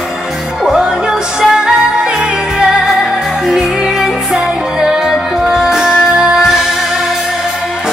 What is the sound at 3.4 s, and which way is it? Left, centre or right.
Music, centre.